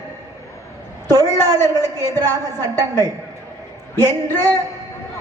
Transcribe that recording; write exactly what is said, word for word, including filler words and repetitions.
தொழிலாளர்களுக்கு எதிராக சட்டங்கள் என்று.